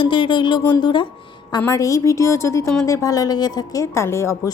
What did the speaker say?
রইল বন্ধুরা। আমার এই ভিডিও যদি তোমাদের ভালো লেগে থাকে তাহলে অবশ্যই।